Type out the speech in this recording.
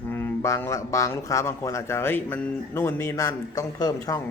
บางลูกค้าบางคนอาจจะเฮ้ยมันนู่นนี่นั่นต้องเพิ่มช่อง